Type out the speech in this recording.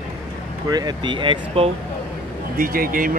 We're at the expo. DJ Gamer.